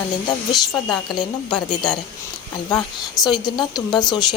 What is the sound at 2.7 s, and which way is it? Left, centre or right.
A woman's voice, centre.